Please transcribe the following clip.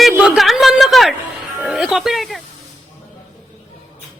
গান বন্ধ কর, কপিরাইট।